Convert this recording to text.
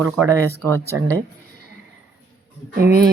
కూడా వేసుకోవచ్చండి. ఇవి.